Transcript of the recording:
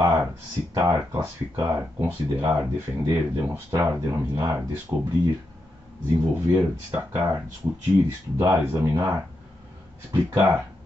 Citar, classificar, considerar, defender, demonstrar, denominar, descobrir, desenvolver, destacar, discutir, estudar, examinar, explicar.